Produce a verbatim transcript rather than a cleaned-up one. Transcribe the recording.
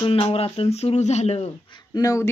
नवरातन सुरू झालं. नऊ.